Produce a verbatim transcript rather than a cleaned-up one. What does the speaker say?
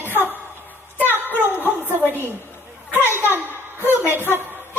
ทัพ จากกรุงหงสวดี ใครกันคือแม่ทัพ